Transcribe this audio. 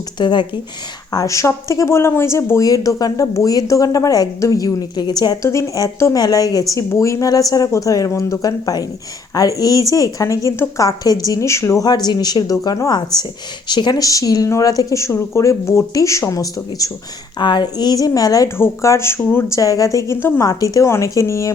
ছুটতে থাকি। আর সব থেকে বললাম ওই যে বইয়ের দোকানটা আমার একদম ইউনিক লেগেছে। এতদিন এত মেলায় গেছি, বই মেলা ছাড়া কোথাও এরমন দোকান পাইনি। আর এই যে এখানে কিন্তু কাঠের জিনিস, লোহার জিনিসের দোকানও আছে, সেখানে শিলনোড়া থেকে শুরু করে বটি সমস্ত কিছু। আর এই যে মেলায় ঢোকার শুরুর জায়গাতে কিন্তু মাটিতেও অনেকে নিয়ে।